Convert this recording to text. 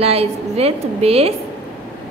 With base.